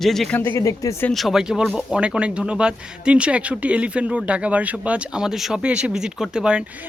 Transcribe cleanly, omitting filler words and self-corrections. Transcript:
যে যেখান থেকে দেখতেছেন সবাইকে বলবো অনেক অনেক ধন্যবাদ। 361 এলিফেন্ট রোড, ঢাকা 1205, আমাদের শপে এসে ভিজিট করতে পারেন।